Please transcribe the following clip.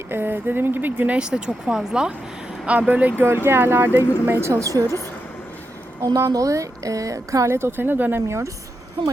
Dediğim gibi güneş de çok fazla. Böyle gölge yerlerde yürümeye çalışıyoruz. Ondan dolayı Kraliyet Oteli'ne dönemiyoruz. Ama